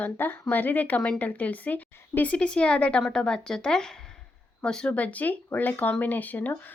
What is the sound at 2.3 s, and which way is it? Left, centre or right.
Speech, centre.